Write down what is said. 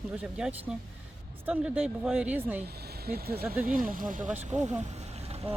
Дуже вдячні. Стан людей буває різний, від задовільного до важкого.